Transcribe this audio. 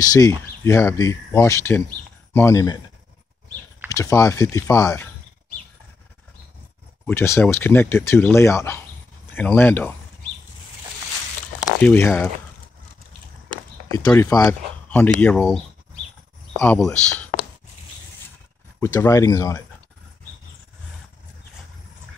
See, you have the Washington Monument, which is 555, which I said was connected to the layout in Orlando. Here we have a 3,500-year-old obelisk with the writings on it.